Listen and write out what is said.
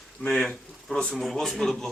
Ми просимо Господа.